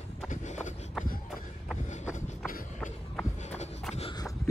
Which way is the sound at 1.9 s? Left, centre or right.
Left.